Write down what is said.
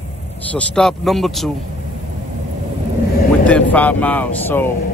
So stop number 2 within 5 miles. So